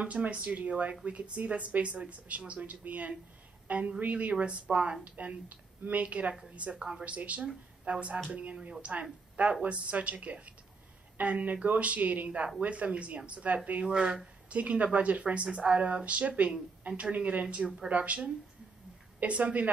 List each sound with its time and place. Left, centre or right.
0.0 s a woman's voice: right
5.0 s a woman's voice: right
6.8 s speech: right
7.2 s a woman's voice: right
13.8 s speech: right
14.5 s a woman's voice: right